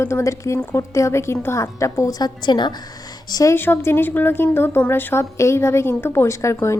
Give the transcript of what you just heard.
তোমাদের ক্লিন করতে হবে কিন্তু হাতটা পৌঁছাচ্ছে না, সেই সব জিনিসগুলো কিন্তু তোমরা সব এইভাবে কিন্তু পরিষ্কার করে।